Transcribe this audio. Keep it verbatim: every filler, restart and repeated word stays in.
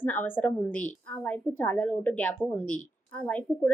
అవసరం ఉంది. ఆ వైపు చాలా లోటు గ్యాపు ఉంది. ఆ వైపు కూడా.